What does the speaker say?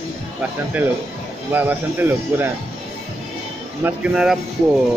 Bastante locura. Más que nada por.